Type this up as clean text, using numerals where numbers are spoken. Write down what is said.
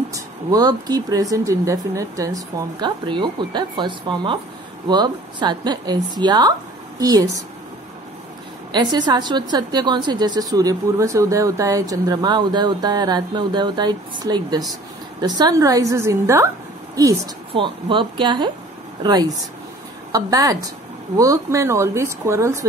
Verb की present indefinite tense form का प्रयोग होता है, first form of verb, साथ में एस या ES। ऐसे शाश्वत सत्य कौन से? जैसे सूर्य पूर्व से उदय होता है, चंद्रमा उदय होता है, रात में उदय होता है। It's like this, the sun rises in the east. Verb क्या है? Rise. A bad workman always quarrels.